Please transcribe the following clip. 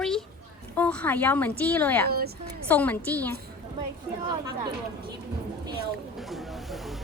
โอ้ขายาวเหมือนจี้เลยอะทรงเหมือนจี้ไง ใบขี้อ่อนจ้ะ